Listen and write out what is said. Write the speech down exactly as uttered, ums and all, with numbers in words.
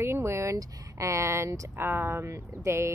Wound, and um, they